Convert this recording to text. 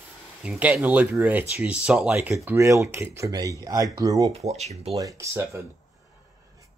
And getting the Liberator is sort of like a grail kit for me. I grew up watching Blake 7.